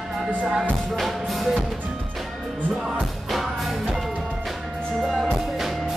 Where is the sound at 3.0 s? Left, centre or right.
Centre.